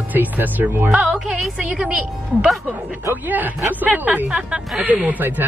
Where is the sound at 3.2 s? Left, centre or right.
Right.